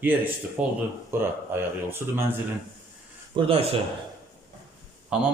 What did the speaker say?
Yer istipoldur. Bura ayaq yolsudur mənzilin. Burada isə hamam.